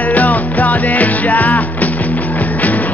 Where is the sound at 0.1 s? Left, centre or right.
Left.